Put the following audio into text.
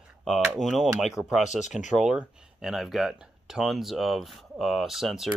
Uno, a microprocess controller, and I've got tons of sensors.